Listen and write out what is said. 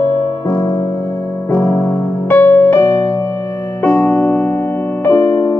(no speech)